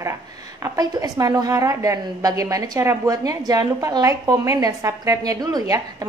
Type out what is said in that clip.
Apa itu es Manohara dan bagaimana cara buatnya? Jangan lupa like, komen, dan subscribe-nya dulu ya.